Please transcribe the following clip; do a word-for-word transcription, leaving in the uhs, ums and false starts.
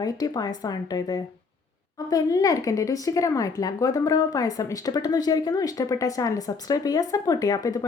Variety പായസമാണ് കേട്ടോ ഇത്. അപ്പോൾ എല്ലാവർക്കും എന്റെ രുചികരമായിട്ടുള്ള ഗോതമ്പ് റവ പായസം ഇഷ്ടപ്പെട്ടെന്ന് വിചാരിക്കുന്നു. ഇഷ്ടപ്പെട്ട ചാനൽ സബ്സ്ക്രൈബ് ചെയ്യുക, സപ്പോർട്ട് ചെയ്യുക. അപ്പോൾ ഇതുപോലെ.